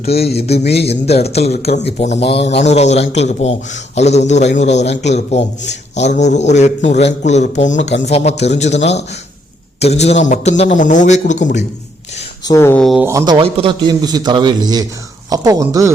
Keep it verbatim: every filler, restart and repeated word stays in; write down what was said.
எதுவுமே எந்த இடத்துல இருக்கிறோம், இப்போ நம்ம நானூறாவது ரேங்க்கில் இருப்போம் அல்லது வந்து ஒரு ஐநூறாவது ரேங்க்கில் இருப்போம், அறுநூறு ஒரு எட்நூறு ரேங்க்குள்ளே இருப்போம்னு கன்ஃபார்மாக தெரிஞ்சதுன்னா தெரிஞ்சதுன்னா மட்டும்தான் நம்ம நோவே கொடுக்க முடியும். ஸோ அந்த வாய்ப்பை தான் டிஎன்பிஎஸ்சி தரவே இல்லையே. அப்போ வந்து.